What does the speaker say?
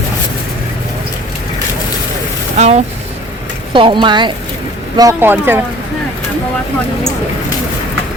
เอา สองไม้ รอก่อนใช่ไหม ใช่ค่ะ เพราะว่าทอดยังไม่สุก